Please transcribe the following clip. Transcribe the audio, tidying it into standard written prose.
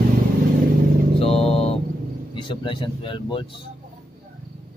So, may supply siyang 12 volts.